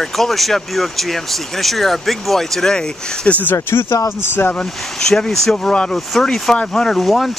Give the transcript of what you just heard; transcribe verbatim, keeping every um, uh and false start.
Kohlert Chev Buick G M C. Going to show you our big boy today. This is our two thousand seven Chevy Silverado thirty-five hundred one.